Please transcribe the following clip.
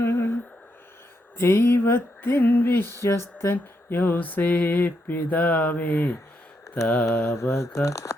ദൈവത്തിൻ വിശ്വസ്തൻ യൗസേപ്പിതാവേ, താവക.